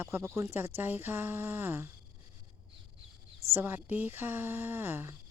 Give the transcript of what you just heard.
ขอบพระคุณจากใจค่ะ สวัสดีค่ะ